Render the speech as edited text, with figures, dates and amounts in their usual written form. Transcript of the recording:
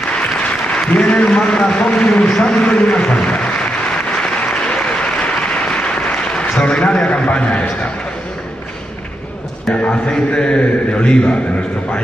Tienen más razón que un santo y una santa. Extraordinaria campaña esta. Aceite de oliva de nuestro país.